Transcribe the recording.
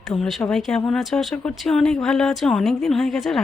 তোমরা সবাই কেমন আছো? আশা করছি অনেক ভালো আছো। অনেক দিন হয়ে গেছে।